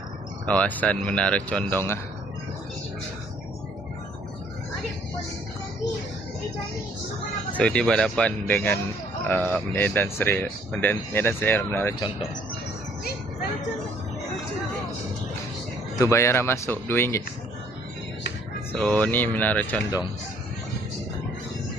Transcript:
Kawasan Menara Condong lah. So dia berhadapan dengan Medan Seri Menara Condong. Tu bayaran masuk RM2. So ni Menara Condong.